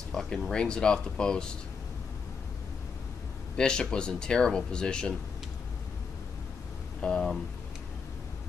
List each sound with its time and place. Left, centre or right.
0.1 s speech: centre
3.5 s speech: centre
7.0 s speech: centre